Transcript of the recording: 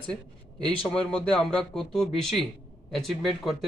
এই সময়ের মধ্যে আমরা কত বেশি অ্যাচিভমেন্ট করতে।